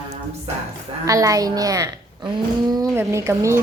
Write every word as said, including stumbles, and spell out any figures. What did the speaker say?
มสะอาดสะ อะไรเนี่ยอืมแบบนี้ก็มี